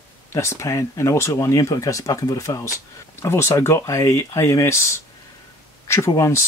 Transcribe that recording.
That's the plan. And I've also got one on the input in case the buck converter fails. I've also got a AMS 111